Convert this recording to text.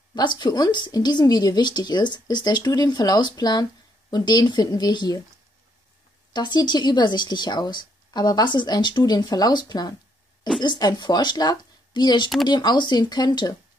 Was für uns in diesem Video wichtig ist, ist der Studienverlaufsplan und den finden wir hier. Das sieht hier übersichtlicher aus. Aber was ist ein Studienverlaufsplan? Es ist ein Vorschlag, wie dein Studium aussehen könnte.